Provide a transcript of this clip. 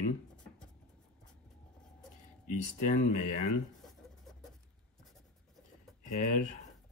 İstenmeyen her.